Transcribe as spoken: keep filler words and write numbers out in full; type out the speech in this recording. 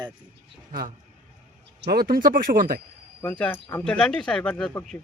हां बाबा, तुमचा पक्ष कोणता आहे? कोणता? आमच्या लांडे साहेबांचा पक्ष.